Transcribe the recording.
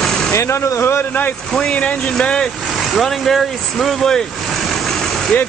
And under the hood, a nice clean engine bay, running very smoothly. If